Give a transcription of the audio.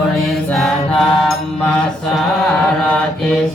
ริสะทัมมะสารถิ